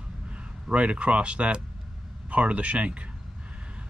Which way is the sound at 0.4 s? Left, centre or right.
Right.